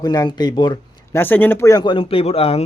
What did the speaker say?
Ng flavor. Nasa inyo na po yan kung anong flavor ang